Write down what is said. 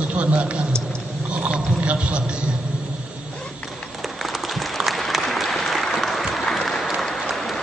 ทั่วหน้ากันขอขอบคุณครับสวัสดี